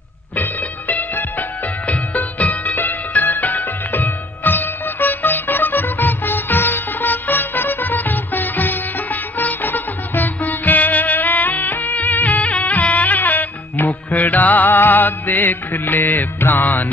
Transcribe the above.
मुखड़ा देख ले प्राण।